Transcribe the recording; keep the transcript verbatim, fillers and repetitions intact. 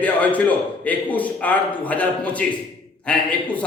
দেওয়া হয়েছিল একুশ আট দু হাজার পঁচিশ। হ্যাঁ, একুশ।